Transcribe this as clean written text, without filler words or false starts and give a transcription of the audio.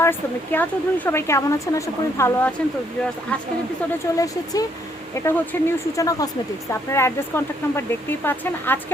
আমি কেয়া চৌধুরী। সবাই কেমন আছেন? আশা করি ভালো আছেন। তো ভিউয়ার্স, আজকের এপিসোডে চলে এসেছি, এটা হচ্ছে নিউ সূচনা কসমেটিক্স। আপনারা address, contact number দেখতেই পাচ্ছেন। আজকে।